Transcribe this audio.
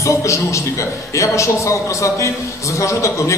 Тусовка ЖУшника. Я пошел в салон красоты, захожу такой, мне